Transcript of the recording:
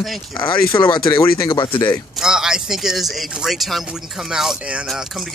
Thank you. How do you feel about today? What do you think about today? I think it is a great time we can come out and come together.